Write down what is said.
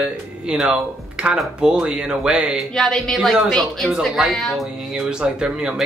you know, kind of bully in a way. Yeah, they made like fake Instagram. It was a light bullying. It was like they're, you know,